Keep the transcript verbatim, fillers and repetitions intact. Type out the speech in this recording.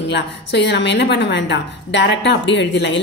So இதை நம்ம என்ன பண்ண வேண்டாம், டேரெக்டாக அப்படியே எழுதிடலாம்.